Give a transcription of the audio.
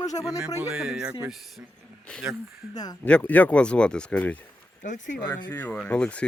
І Може, вони ми були проїхали всі? якось, як Да. Як вас звати, скажіть? Олексій Іванович. Олексій Іванович. Олексій.